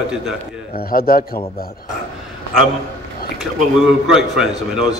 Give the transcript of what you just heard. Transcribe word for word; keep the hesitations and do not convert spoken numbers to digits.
I did that, yeah. Uh, how'd that come about? Um, well, we were great friends. I mean, I was.